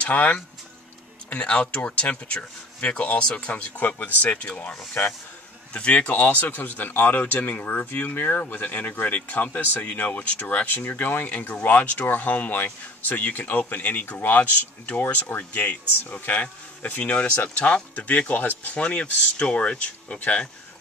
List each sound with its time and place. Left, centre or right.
0.0 s speech: left
4.7 s speech: left
5.7 s speech: left
6.4 s speech: left
7.4 s speech: left
18.8 s speech: left